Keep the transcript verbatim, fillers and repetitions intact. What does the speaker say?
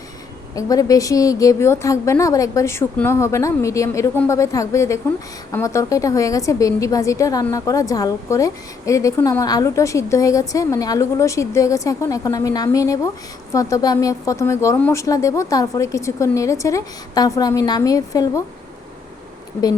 একবারে বেশি গ্রেভিও থাকবে না, আবার একবারে শুকনো হবে না, মিডিয়াম এরকমভাবে থাকবে। যে দেখুন আমার তরকারিটা হয়ে গেছে, ভেন্ডি ভাজিটা রান্না করা ঝাল করে। এই যে দেখুন আমার আলুটাও সিদ্ধ হয়ে গেছে, মানে আলুগুলো সিদ্ধ হয়ে গেছে। এখন এখন আমি নামিয়ে নেব। তবে আমি প্রথমে গরম মশলা দেব, তারপরে কিছুক্ষণ নেড়ে চেড়ে তারপরে আমি নামিয়ে ফেলবো। ভেন্ডি।